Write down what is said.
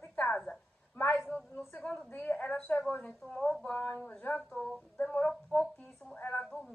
De casa. Mas no segundo dia ela chegou, gente, tomou banho, jantou, demorou pouquíssimo, ela dormiu.